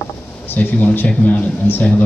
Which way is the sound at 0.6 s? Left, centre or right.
Left.